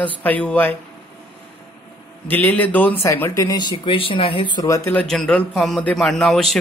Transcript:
5y. दिलेले दोन simultaneous equation आहेत. सुरुवातीला जनरल फॉर्ममध्ये मांडणं आवश्यक.